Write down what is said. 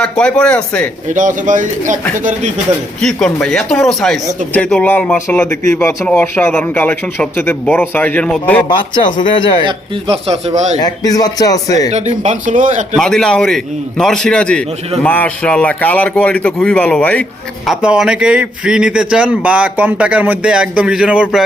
কয় পরে আছে? এটা আছে ভাই এক ফেদারে দুই ফেদারে। কি কোন ভাই, এত বড় সাইজ! তো লাল মাশাআল্লাহ, দেখতেই পাচ্ছেন অসাধারণ কালেকশন, সবচেয়ে বড় সাইজের মধ্যে। বাচ্চা আছে দেখা যায়, এক পিস বাচ্চা আছে ভাই। এক পিস বাচ্চা আছে। একটা ডিম ভাঙছিল একটা। মাদিলা আহরি, নর সিরাজি, মাশাআল্লাহ, কালার কোয়ালিটি তো খুবই ভালো ভাই। আপনারা অনেকেই ফ্রি নিতে চান বা কম টাকার মধ্যে একদম রিজনেবল।